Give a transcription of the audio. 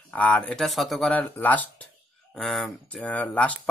আর এটা শতকরার লাস্ট।